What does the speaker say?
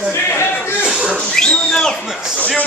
Do announcements.